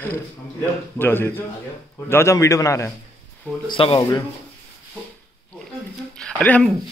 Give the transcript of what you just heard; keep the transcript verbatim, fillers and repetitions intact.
जाओ जीत, जाओ जाओ, हम वीडियो बना रहे हैं, सब आओगे। अरे हम।